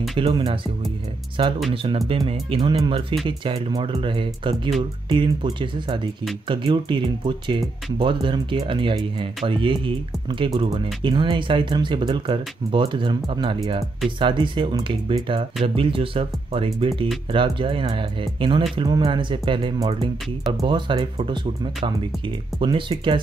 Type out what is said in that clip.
Philomena से हुई है। साल 1990 में इन्होंने मर्फी के चाइल्ड मॉडल रहे कग्यूर टी रिनपोचे से शादी की। कग्यूर टी रिनपोचे बौद्ध धर्म के अनुयायी हैं और ये ही उनके गुरु बने। इन्होंने ईसाई धर्म से बदलकर बौद्ध धर्म अपना लिया। इस शादी से उनके एक बेटा रबील जोसेफ और एक बेटी राबजा इनाया है। इन्होंने फिल्मों में आने से पहले मॉडलिंग की और बहुत सारे फोटोशूट में काम भी किए। 1981